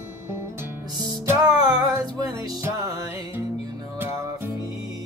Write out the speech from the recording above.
The stars when they shine, you know how I feel.